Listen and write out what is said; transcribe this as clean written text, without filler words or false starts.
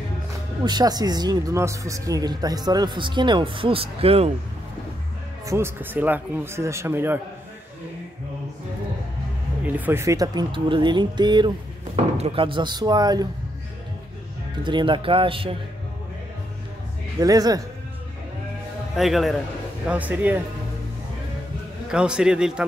O chassizinho do nosso Fusquinha que a gente tá restaurando. Fusquinha não, Fuscão. Fusca, sei lá, como vocês acharem melhor. Ele foi feita a pintura dele inteiro, trocado os assoalhos, pinturinha da caixa. Beleza? Aí, galera, carroceria dele tá